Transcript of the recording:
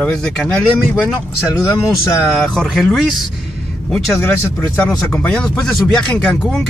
Través de Canal M. Y bueno, saludamos a Jorge Luis. Muchas gracias por estarnos acompañando después de su viaje en Cancún.